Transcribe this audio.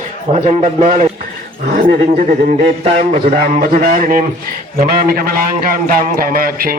వాచం పద్మాల ఆనిరించతి దీప్తాం వసుధాం వసుధారిణీం నమామి కమలాంకాంతాం కామాక్షీం.